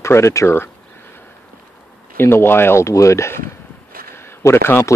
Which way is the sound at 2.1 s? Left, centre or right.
Left.